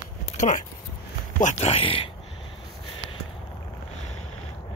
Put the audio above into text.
Come on. What the heck?